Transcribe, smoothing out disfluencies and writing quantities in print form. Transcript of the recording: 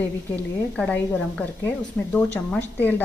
Gravy के लिए कढ़ाई गरम करके उसमें 2 चम्मच तेल।